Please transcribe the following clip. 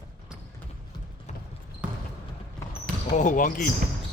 오, 왕기.